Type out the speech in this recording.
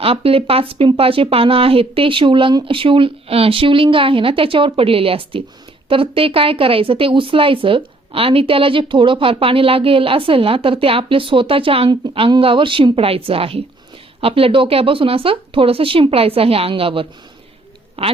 आपले 5 पिंपळाचे पानं आहेत ते शिवलिंग आहे ना त्याच्यावर पडलेले असतील, तर ते काय करायचं, ते उचलायचं आणि त्याला जे थोडंफार पाणी लागेल असेल ना तर ते आपल्या स्वतःच्या अंगावर शिंपडायचं आहे. आपल्या डोक्यापासून असं थोडंसं शिंपडायचं आहे अंगावर.